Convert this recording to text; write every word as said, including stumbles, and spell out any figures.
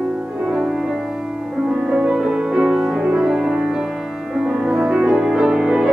(no speech)